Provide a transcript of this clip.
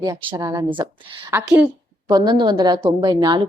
అక్షరాల నిజం. అఖిల్ 1994.